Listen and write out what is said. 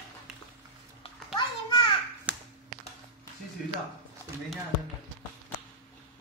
我赢了。去学校，你没下。